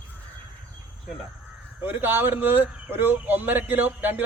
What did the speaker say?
കണ്ടോ? ഒരു കാ വരുന്നത് ഒരു 1.5 കിലോ 2.